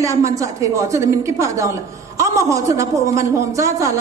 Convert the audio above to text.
Le manchah thei ho chun amin kiphah dang le. Amaho chun apoh man lhom cha cha la.